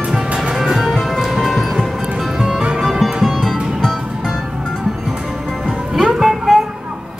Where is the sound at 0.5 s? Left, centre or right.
Centre.